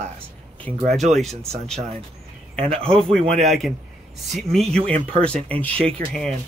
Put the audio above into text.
Congratulations, Sunshine. And hopefully one day I can meet you in person and shake your hand.